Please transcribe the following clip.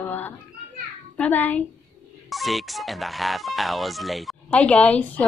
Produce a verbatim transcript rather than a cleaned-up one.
Bye-bye! Six and a half hours later. Hi guys! So,